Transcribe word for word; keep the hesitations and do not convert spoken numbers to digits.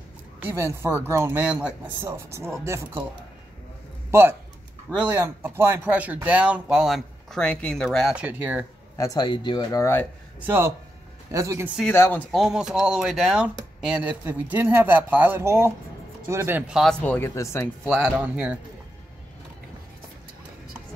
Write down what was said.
Even for a grown man like myself, it's a little difficult. But really, I'm applying pressure down while I'm cranking the ratchet here. That's how you do it, all right? So, as we can see, that one's almost all the way down. And if we didn't have that pilot hole, it would have been impossible to get this thing flat on here.